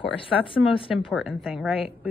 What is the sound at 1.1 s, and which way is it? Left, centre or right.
A woman's voice, centre.